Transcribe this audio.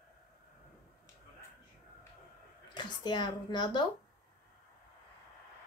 Cristiano Ronaldo.